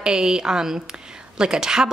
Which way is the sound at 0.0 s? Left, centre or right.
Centre.